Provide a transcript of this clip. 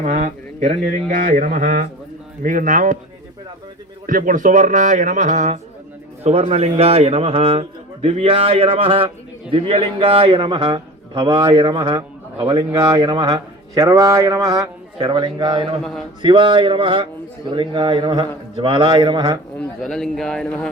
హిరణ్యలింగాయ నమః. మీకు నామం చెప్పేది అర్థమైతే మీరు కూడా చెప్పుకోండి. సువర్ణాయ నమః, సువర్ణలింగాయ నమః, దివ్యాయ నమః, దివ్యలింగాయ నమః, భవాయ నమః, భవలింగాయ నమః, శర్వాయ నమః, శర్వలింగాయ నమః, శివాయ నమః, శివలింగాయ నమః, జ్వాలాయ నమః. ఓం జ్వలలింగాయ నమః.